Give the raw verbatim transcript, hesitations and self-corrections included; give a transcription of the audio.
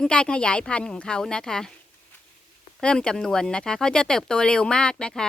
การขยายพันธุ์ของเขานะคะ เพิ่มจำนวนนะคะ เขาจะเติบโตเร็วมากนะคะ